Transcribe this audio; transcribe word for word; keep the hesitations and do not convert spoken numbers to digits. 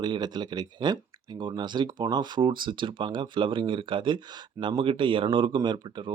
ஒரே இடத்துல கிடைக்குங்க. நீங்கள் ஒரு நர்சரிக்கு போனால் ஃப்ரூட்ஸ் வச்சுருப்பாங்க, ஃப்ளவரிங் இருக்காது. நம்மக்கிட்ட இரநூறுக்கும் மேற்பட்ட.